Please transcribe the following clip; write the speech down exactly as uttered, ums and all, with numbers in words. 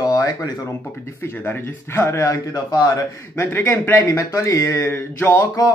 E quelli sono un po' più difficili da registrare, anche da fare. Mentre i gameplay mi metto lì, eh, gioco.